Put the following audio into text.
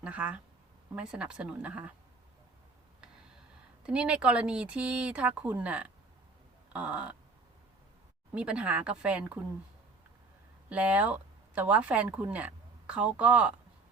นะคะ ไม่สนับสนุนนะคะ ทีนี้ในกรณีที่ถ้าคุณน่ะ มีปัญหากับแฟนคุณ แล้วแต่ว่าแฟนคุณเนี่ยเขาก็